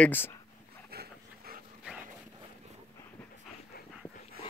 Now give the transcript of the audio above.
Pigs.